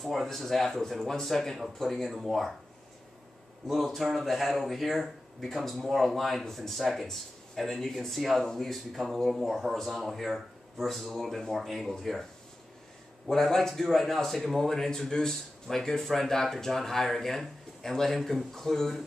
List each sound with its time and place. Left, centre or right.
0.0 s speech: centre
3.6 s speech: centre
13.3 s speech: centre